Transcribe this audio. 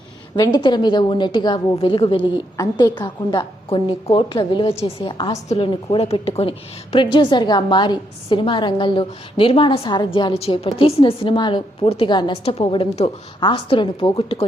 వెండితెర మీద ఓ నటిగా ఓ వెలుగు వెలిగి, అంతేకాకుండా కొన్ని కోట్ల విలువ చేసే ఆస్తులను కూడబెట్టుకొని ప్రొడ్యూసర్గా మారి సినిమా రంగంలో నిర్మాణ సారథ్యాలు చేపట్టి తీసిన సినిమాలు పూర్తిగా నష్టపోవడంతో ఆస్తులను పోగొట్టుకొని.